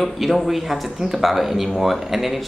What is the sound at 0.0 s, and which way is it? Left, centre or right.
Speech, centre.